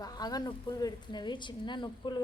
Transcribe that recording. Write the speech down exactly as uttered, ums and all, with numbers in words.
బాగా నొప్పులు పెడుతున్నవి, చిన్న నొప్పులు.